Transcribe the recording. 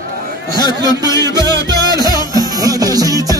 هاد المي ما بالها. أنا جيت.